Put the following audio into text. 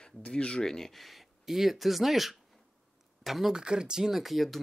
движении. И ты знаешь, там много картинок, и я думаю,